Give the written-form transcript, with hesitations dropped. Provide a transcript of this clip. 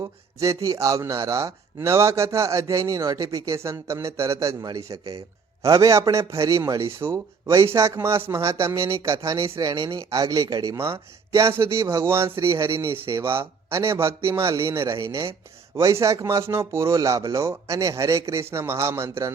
જેથી આવનારા નવા કથા અધ્યાયની નોટિફિકેશન તમને તરત જ મળી શકે. હવે આપણે ફરી મળીશું વૈશાખ માસ મહાત્મ્યની કથાની શ્રેણીની આગલી કડીમાં. ત્યાં સુધી ભગવાન શ્રી હરિની સેવા અને ભક્તિમાં લીન રહીને વૈશાખ માસનો પૂરો લાભ લો અને હરે કૃષ્ણ મહામંત્રનો.